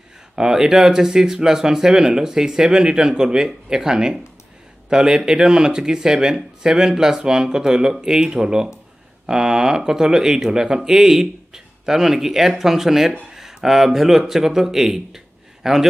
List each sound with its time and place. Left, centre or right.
0.4 s a man's voice: centre